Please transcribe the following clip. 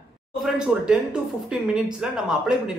Friends, ஒரு 10 to 15 மினிட்ஸ்ல நம்ம அப்ளை பண்ணி.